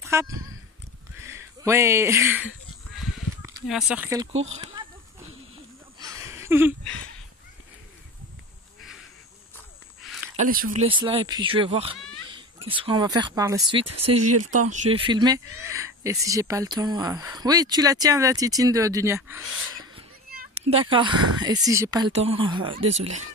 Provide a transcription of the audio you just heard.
Attrape. Ouais. Il va faire quel cours? Allez, je vous laisse là et puis je vais voir qu'est-ce qu'on va faire par la suite. Si j'ai le temps, je vais filmer. Et si j'ai pas le temps... Oui, tu la tiens, la titine de Dunia. D'accord. Et si j'ai pas le temps, désolé.